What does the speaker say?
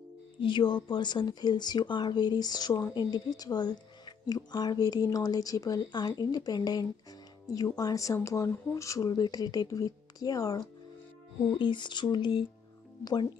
Your person feels you are very strong individual. You are very knowledgeable and independent. You are someone who should be treated with care, who is truly one.